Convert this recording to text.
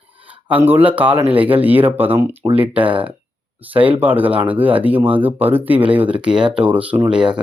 அங்குள்ள காலநிலைகள், ஈரப்பதம் உள்ளிட்ட செயல்பாடுகளானது அதிகமாக பருத்தி விளைவதற்கு ஏற்ற ஒரு சூழ்நிலையாக.